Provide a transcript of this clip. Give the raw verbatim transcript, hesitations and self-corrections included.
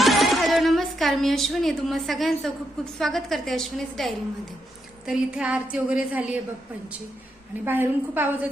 Hello, नमस्कार, मी अश्विनी, तुम्हा सगळ्यांचं खूप खूप स्वागत करते अश्विनीच डायरीमध्ये. तर इथे आरती वगैरे झाली आहे बाप्पांची आणि बाहेरून खूप आवाज.